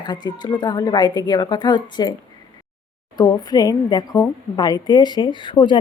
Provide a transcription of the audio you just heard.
দেখাচ্ছি। চলো তাহলে বাড়িতে গিয়ে আবার কথা হচ্ছে। তো ফ্রেন্ড দেখো, বাড়িতে এসে সোজা।